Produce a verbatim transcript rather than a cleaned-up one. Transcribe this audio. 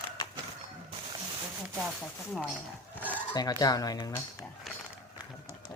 ข้าวเจ้าใส่สักหน่อยค่ะ แป้งข้าวเจ้าหน่อยหนึ่งนะ จ้ะ